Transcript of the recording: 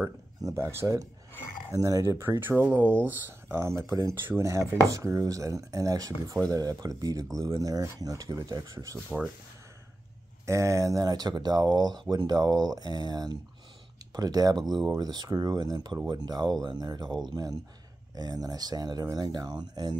On the backside. And then I did predrilled holes. I put in 2.5-inch screws, and actually before that I put a bead of glue in there, you know, to give it extra support. And then I took a dowel, wooden dowel, and put a dab of glue over the screw, and then put a wooden dowel in there to hold them in. And then I sanded everything down. And